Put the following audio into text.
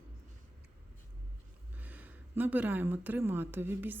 Набираємо 3 матові бісери.